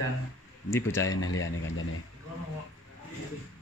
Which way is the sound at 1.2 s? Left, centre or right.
Left.